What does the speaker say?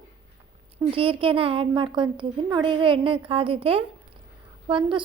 ಜೀರಿಗೆನ add ಮಾಡ್ಕೊತಿದ್ದೀನಿ. ನೋಡಿ, ಈಗ ಎಣ್ಣೆ ಕಾದಿದೆ. ಒಂದು.